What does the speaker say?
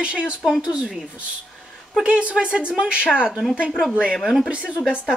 Deixei os pontos vivos, porque isso vai ser desmanchado, não tem problema. Eu não preciso gastar